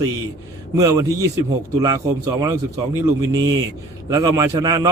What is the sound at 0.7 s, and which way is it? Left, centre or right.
Speech, centre.